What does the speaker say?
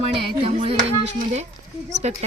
आहे, त्यामुळे ह्याला इंग्लिशमध्ये.